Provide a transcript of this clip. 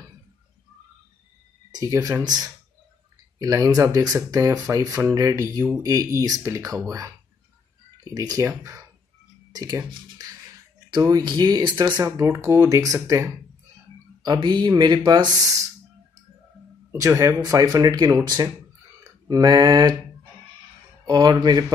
ठीक है फ्रेंड्स, ये लाइंस आप देख सकते हैं, 500 UAE इस पे लिखा हुआ है, ये देखिए आप। ठीक है, तो ये इस तरह से आप नोट को देख सकते हैं। अभी मेरे पास जो है वो 500 के नोट्स हैं, मैं और मेरे पास।